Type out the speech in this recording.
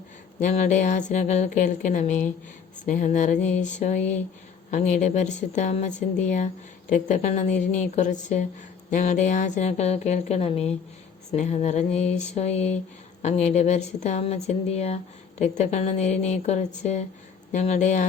ഞങ്ങളുടെ യാചനകൾ കേൾക്കണമേ. സ്നേഹം നിറഞ്ഞ ഈശോയെ, അങ്ങയുടെ പരിശുദ്ധ അമ്മ ചിന്തിയ രക്തക്കണ്ണുനീരിനെക്കുറിച്ച് ഞങ്ങളുടെ യാചനകൾ കേൾക്കണമേ. സ്നേഹം നിറഞ്ഞ ഈശോയെ, അങ്ങയുടെ പരിശുദ്ധ അമ്മ ചിന്തിയ രക്തക്കണ്ണുനീരിനെക്കുറിച്ച് ഞങ്ങളുടെ